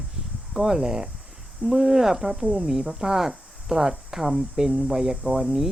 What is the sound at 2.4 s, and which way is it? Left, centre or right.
Speech, right.